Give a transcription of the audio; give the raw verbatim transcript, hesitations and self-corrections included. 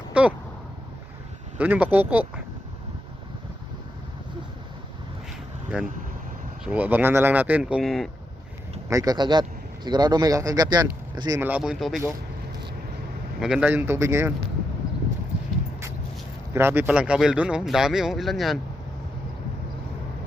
To. Doon yung bakoko. Yan. So abangan na lang natin kung may kakagat. Sigurado may kakagat yan. Kasi malabo yung tubig oh. Maganda yung tubig ngayon. Grabe palang kawil doon oh. Ang dami oh. Ilan yan?